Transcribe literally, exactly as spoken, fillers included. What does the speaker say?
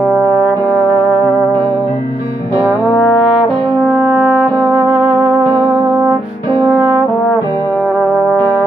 (no speech)